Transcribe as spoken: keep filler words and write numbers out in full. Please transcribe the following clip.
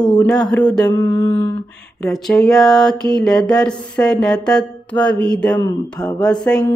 హృదం రచయా కిల దర్శనతత్త్వవిదం భవసంగ.